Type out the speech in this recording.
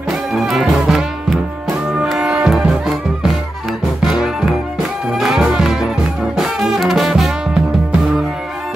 (no speech)